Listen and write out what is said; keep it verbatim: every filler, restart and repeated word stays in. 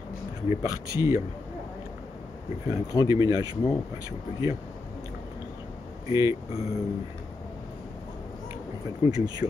Je voulais partir. J'ai fait un grand déménagement, enfin, si on peut dire. Et euh, en fin de compte, je ne suis